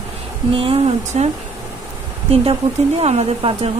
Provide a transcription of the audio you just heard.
নিয়ে হচ্ছে 3টা পুঁতি দিয়ে আমাদের 5 ঘর।